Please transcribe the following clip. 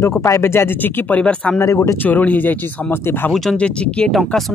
ପାଇବେ ଯେ ଆଜି ଚିକି ପରିବାର ସାମ୍ନାରେ ଗୋଟେ ଚୋରଣୀ ହେଇଯାଇଛି। ସମସ୍ତେ ଭାବୁଛନ୍ତି ଯେ ଚିକି ଏ ଟଙ୍କା।